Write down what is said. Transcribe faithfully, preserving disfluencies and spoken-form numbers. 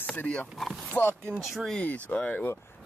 City of fucking trees. All right, well.